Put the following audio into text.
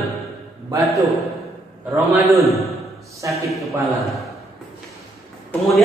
batuk. Romadun, sakit kepala. Kemudian